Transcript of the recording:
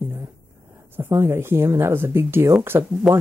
You know. So I finally got him, and that was a big deal because I wanted